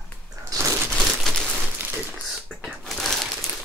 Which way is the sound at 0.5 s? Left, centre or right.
Right.